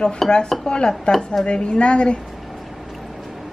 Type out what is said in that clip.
Frasco la taza de vinagre.